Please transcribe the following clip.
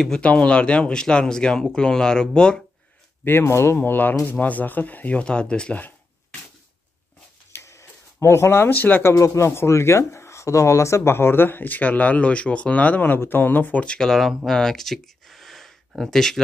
Bu tomonlarda ham g'ishtlarimizga ham uklonlari bor. Bemalol mollarimiz mazza qilib yotadi do'stlar. Molxonamiz shlakablok bilan qurilgan. Xudo xolasa bahorda ichkarilari loy-shuvo qilinadi. Mana bu tomondan fortichkalar ham kichik teshiklar.